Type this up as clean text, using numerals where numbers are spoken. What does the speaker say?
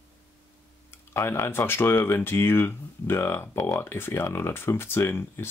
Ein Einfachsteuerventil der Bauart FE115 ist